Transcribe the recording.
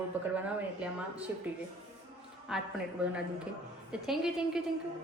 પકડવાનો આવે ને એટલે આમાં સેફ્ટી રહે, હાથ પણ એટલું બધું ના દુખે. તો thank you, thank you, thank you.